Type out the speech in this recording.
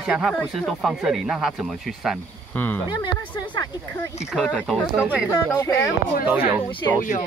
它不是都放这里，那它怎么去散？没有没有，它身上一颗一颗的都是，都有都是。